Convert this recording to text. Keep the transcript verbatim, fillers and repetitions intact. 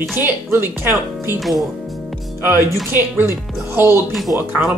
You can't really count people, uh, you can't really hold people accountable.